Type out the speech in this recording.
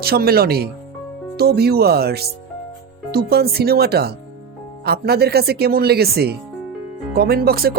সম্মেলনে। তো ভিউয়ার্স, তুফান সিনেমাটা আপনাদের কাছে কেমন লেগেছে কমেন্ট বক্সে।